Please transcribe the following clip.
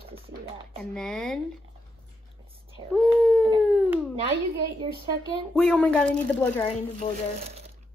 To see that. And then, it's terrible. Woo! Okay. Now you get your second. Wait, oh my god, I need the blow dryer. I need the blow dryer.